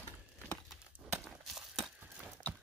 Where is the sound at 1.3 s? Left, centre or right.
Centre.